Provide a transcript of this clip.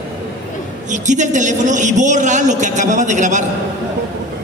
Y quita el teléfono y borra lo que acababa de grabar.